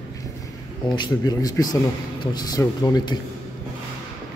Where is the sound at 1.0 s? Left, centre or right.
Centre.